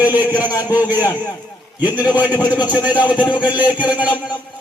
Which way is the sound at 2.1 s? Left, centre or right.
Centre.